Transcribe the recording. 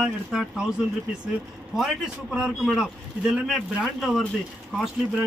எடுத்தால் 1000 rupees. Quality சூப்பராக இருக்கும் மேடம். இது எல்லாமே பிராண்டில் வருது, காஸ்ட்லி பிராண்ட்.